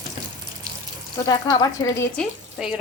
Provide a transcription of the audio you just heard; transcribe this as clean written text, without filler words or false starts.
তো দেখো আবার ছেড়ে দিয়েছি। তো এই।